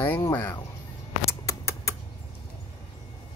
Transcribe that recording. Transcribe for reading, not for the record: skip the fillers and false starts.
Sáng màu.